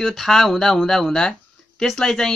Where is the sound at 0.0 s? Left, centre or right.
Centre.